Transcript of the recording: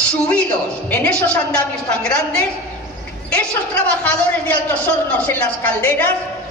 Subidos en esos andamios tan grandes, esos trabajadores de Altos Hornos en las calderas.